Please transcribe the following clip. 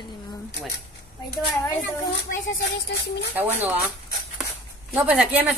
Bueno. Ahorita voy a ver, ¿cómo puedes hacer esto así, mira? Está bueno, ¿va? No, pues aquí ya me